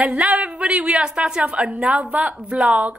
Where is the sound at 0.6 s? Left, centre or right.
Right.